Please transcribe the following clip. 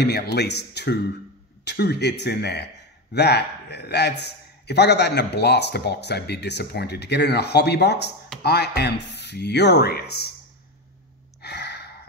Give me at least two hits in there. That's, if I got that in a blaster box, I'd be disappointed. To get it in a hobby box, I am furious.